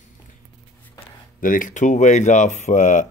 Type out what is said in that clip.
There is two ways of